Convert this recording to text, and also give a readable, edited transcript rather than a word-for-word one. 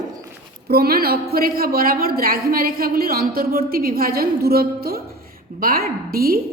প্রমাণ অক্ষরেখা বরাবর দ্রাঘিমা রেখাগুলির অন্তর্বর্তী বিভাজন দূরত্ব বা ডি।